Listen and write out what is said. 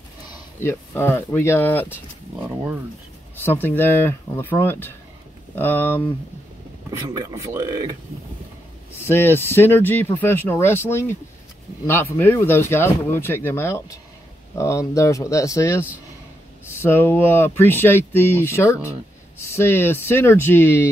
Yep. All right. We got a lot of words. Something there on the front. Some kind of flag. Says Synrgy Professional Wrestling. Not familiar with those guys, but we'll check them out. There's what that says. So appreciate the shirt. Says Synrgy.